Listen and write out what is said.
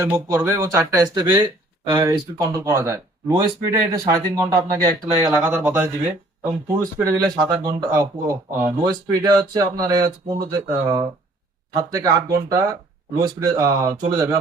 Move করবে এবং চারটা স্টেপে স্পিড কন্ট্রোল করা যায়। লো স্পিডে এটা 3.5 ঘন্টা আপনাকে একটা লাগাতার বাতাস দিবে এবং ফুল স্পিডে দিলে 7-8 ঘন্টা। লো স্পিডে হচ্ছে আপনার 7 থেকে 8 ঘন্টা লো স্পিডে চলে যাবে।